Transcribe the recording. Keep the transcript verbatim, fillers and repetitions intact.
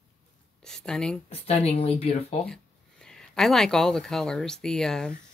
Stunning. Stunningly beautiful. I like all the colors. The uh,